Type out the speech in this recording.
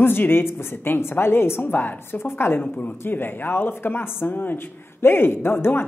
Os direitos que você tem, você vai ler aí, são vários. Se eu for ficar lendo um por um aqui, velho, a aula fica maçante. Leia aí, dê uma.